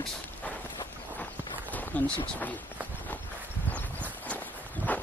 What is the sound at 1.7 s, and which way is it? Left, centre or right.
Speech, left.